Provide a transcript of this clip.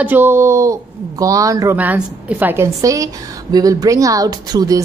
जो gone romance, if I can say, we will bring out through this.